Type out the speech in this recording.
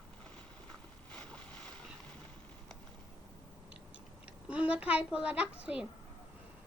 Bunu da kalp olarak sayın.